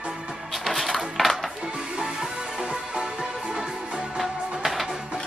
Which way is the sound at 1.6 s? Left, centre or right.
Right.